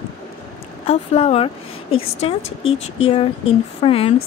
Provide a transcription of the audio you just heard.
A flower exchanged each year in France.